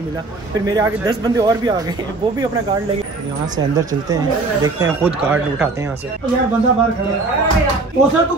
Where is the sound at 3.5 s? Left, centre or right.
Centre.